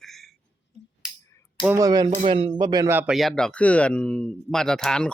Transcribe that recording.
บ่แม่นว่าประหยัดดอก คืออันมาตรฐาน